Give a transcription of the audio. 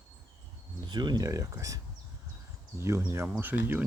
Дзюнья якась. Юнія, може, Юнія.